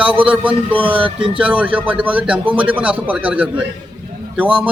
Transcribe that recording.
अगोदर पण 3-4 वर्षापाठीमागे टेम्पोमध्ये पण असं प्रकार घडला आहे. तेव्हा मग.